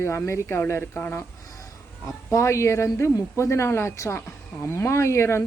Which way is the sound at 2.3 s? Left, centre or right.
Left.